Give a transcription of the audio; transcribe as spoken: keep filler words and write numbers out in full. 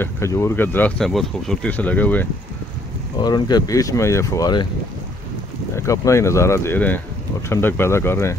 खजूर के दरख्त हैं, बहुत खूबसूरती से लगे हुए और उनके बीच में ये फुवारे एक अपना ही नज़ारा दे रहे हैं और ठंडक पैदा कर रहे हैं।